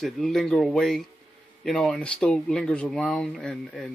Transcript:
It linger away, you know, and it still lingers around, and